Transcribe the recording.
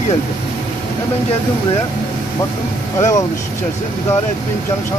Geldi. Hemen geldim buraya. Baktım alev almış içerisi. Müdahale etme imkanı.